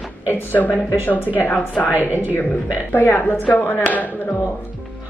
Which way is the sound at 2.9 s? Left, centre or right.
Left.